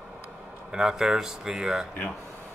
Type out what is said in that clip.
And out there's the Yeah.